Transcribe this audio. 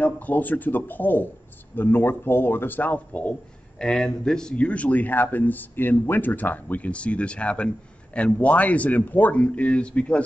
Up closer to the poles, the North Pole or the South Pole. And this usually happens in wintertime. We can see this happen. And why is it important is because